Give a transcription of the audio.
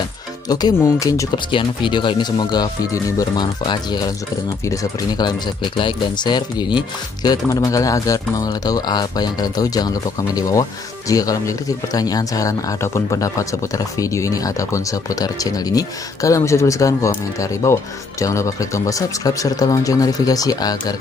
Oke, mungkin cukup sekian video kali ini. Semoga video ini bermanfaat. Jika kalian suka dengan video seperti ini, kalian bisa klik like dan share video ini ke teman-teman kalian agar teman-teman kalian tahu apa yang kalian tahu. Jangan lupa komen di bawah jika kalian memiliki kritik, pertanyaan, saran, ataupun pendapat seputar video ini ataupun seputar channel ini. Kalian bisa tuliskan komentar di bawah. Jangan lupa klik tombol subscribe serta lonceng notifikasi agar